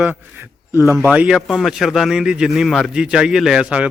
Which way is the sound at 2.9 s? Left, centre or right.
Centre.